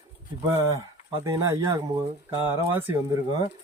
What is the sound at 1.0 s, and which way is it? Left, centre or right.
Speech, centre.